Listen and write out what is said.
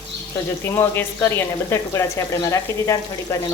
તો જો ધીમો ગેસ કરી અને બધા ટુકડા છે આપણે એમાં રાખી દીધા અને થોડીક વાર.